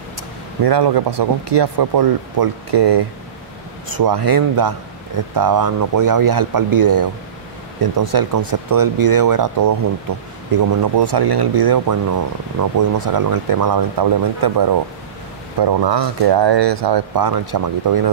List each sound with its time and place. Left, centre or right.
0.7 s speech: right